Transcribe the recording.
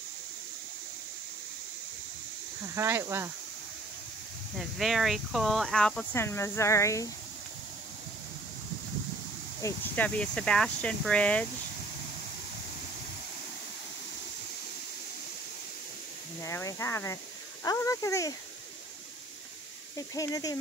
All right, well, the very cool Appleton, Missouri H.W. Sebastian Bridge. And there we have it. Oh, look at they painted the